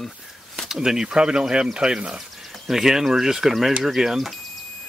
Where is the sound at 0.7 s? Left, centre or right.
Centre.